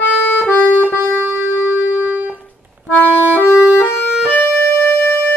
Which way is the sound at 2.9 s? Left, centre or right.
Left.